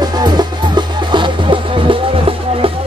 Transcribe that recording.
Hay que asegurar ese cabezal.